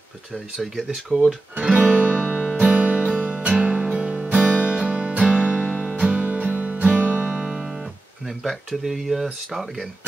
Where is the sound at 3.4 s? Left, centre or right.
Right.